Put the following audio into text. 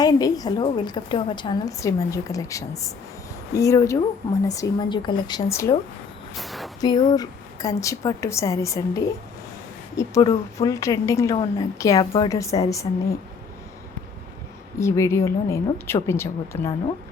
Hi అండి, hello, welcome to our channel Sri Manju Collections. ఈరోజు మన శ్రీ మంజు కలెక్షన్స్లో ప్యూర్ కంచిపట్టు శారీస్ అండి. ఇప్పుడు ఫుల్ ట్రెండింగ్లో ఉన్న గ్యాప్ బార్డర్ శారీస్ అన్నీ ఈ వీడియోలో నేను చూపించబోతున్నాను.